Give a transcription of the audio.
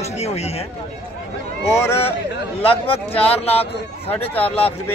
हुई हैं और लगभग 4 लाख 4.5 लाख रुपए।